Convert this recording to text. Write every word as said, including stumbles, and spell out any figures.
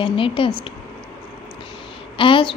N A test. As